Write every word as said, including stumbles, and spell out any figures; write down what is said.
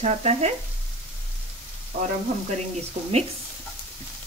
आता है। और अब हम करेंगे इसको मिक्स।